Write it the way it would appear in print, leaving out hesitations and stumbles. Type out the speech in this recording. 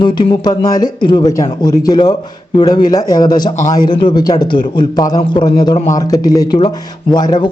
234 രൂപയ്ക്കാണ്. ഒരു കിലോയുടെ വില ഏകദേശം 1000 രൂപയ്ക്ക് അടുത്ത് വരും. ഉൽപ്പാദനം കുറഞ്ഞതോടെ മാർക്കറ്റിലേക്കുള്ള വരവ്.